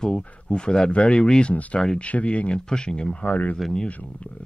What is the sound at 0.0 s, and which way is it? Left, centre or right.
Speech, left.